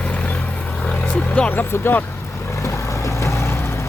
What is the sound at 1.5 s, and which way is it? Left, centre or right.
Vehicle, left.